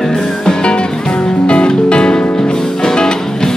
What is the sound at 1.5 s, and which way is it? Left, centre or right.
Music, left.